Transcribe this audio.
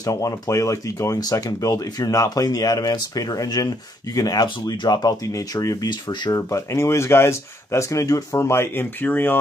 Don't want to play like the going second build. If you're not playing the Adamancipator engine, you can absolutely drop out the Naturia Beast for sure. But anyways, guys, that's going to do it for my Emperion